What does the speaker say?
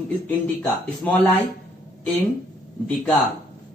Indica, small I indica.